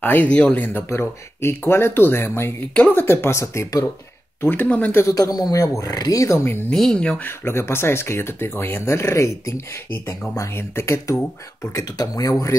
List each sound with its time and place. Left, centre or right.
0.0 s speech: left
0.3 s speech: centre
0.8 s speech: left
2.7 s speech: left
3.0 s speech: left
3.3 s speech: left
4.4 s speech: left
5.1 s a man's voice: left
5.6 s speech: left
6.3 s speech: left
6.7 s speech: centre
7.2 s speech: left
11.7 s speech: left